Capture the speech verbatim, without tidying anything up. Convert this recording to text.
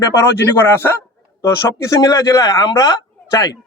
ব্যাপারও জিডি করা আছে। তো সবকিছু মিলায় জেলায় আমরা চাই।